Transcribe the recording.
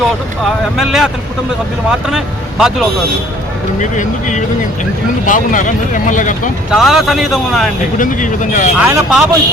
MLA అతని కుటుంబ సభ్యులు మాత్రమే బాధ్యులు అవుతారు. ఇప్పుడు మీరు ఎందుకు ఈ విధంగా, ఇంతకుముందు బాగున్నారా మీరు ఎమ్మెల్యే గారితో? చాలా సన్నిహితంగా ఉన్నాయండి. ఇప్పుడు ఎందుకు ఈ విధంగా? ఆయన పాపం.